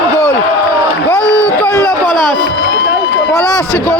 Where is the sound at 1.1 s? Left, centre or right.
Centre.